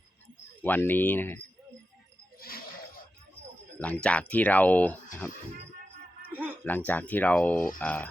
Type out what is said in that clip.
วันนี้นะฮะ หลังจากที่เรานะครับ หลังจากที่เรา